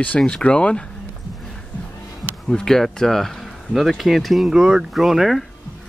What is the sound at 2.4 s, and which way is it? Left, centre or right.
Speech, centre.